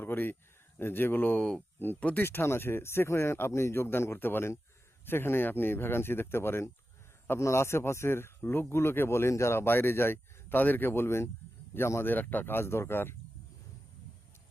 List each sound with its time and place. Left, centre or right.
0.0 s speech: left
2.2 s speech: left
12.1 s speech: left